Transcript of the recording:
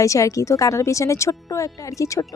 হয়েছে আর কি। তো কানার পিছনে ছোট্ট একটা আর কি ছোট্ট।